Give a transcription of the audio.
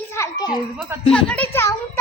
सारखे सगळे.